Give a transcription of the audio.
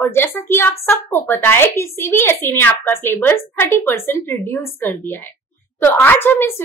और जैसा कि आप सबको पता है कि सीबीएसई ने आपका सिलेबस 30% रिड्यूस कर दिया है। तो आज हम इस